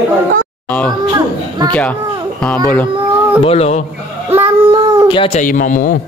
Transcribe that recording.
आओ क्या? हाँ बोलो बोलो। मामू क्या चाहिए मामू?